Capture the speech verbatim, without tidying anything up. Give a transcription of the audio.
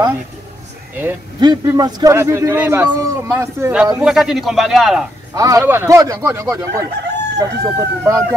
Eh? Vipi maskani, vipi mambo? Masela. Nakumbuka kati niko Mbagala. Ah, ngoja ngoja ngoja ngoja. Tatizo kwetu Mbaga.